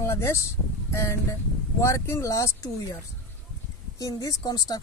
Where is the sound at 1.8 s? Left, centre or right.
Left.